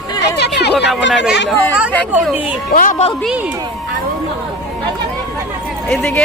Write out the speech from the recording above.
শুভকামনা রইল। ও বৌদি। এদিকে।